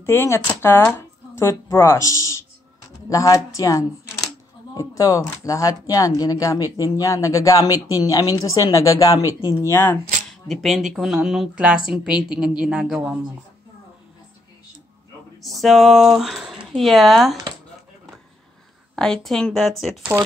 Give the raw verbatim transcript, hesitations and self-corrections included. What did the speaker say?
Ting at saka toothbrush. Lahat yan. Ito, lahat yan. Ginagamit din yan. Nagagamit din. I mean to say, nagagamit din yan. Depende kung anong klaseng painting ang ginagawa mo. So, yeah. I think that's it for